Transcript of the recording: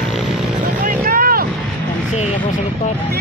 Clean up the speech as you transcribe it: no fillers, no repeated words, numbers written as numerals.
Pansil ako sa lupad.